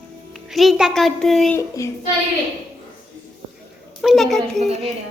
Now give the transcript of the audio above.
Fridge दाखवतोय. चल इकडे. दाखवतोय.